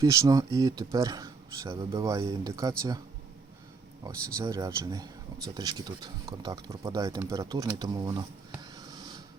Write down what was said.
Успішно, і тепер все, вибиває індикація. Ось, заряджений. Оце трішки тут контакт пропадає температурний, тому воно.